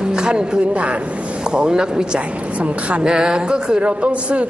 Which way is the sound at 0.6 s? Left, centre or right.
Right.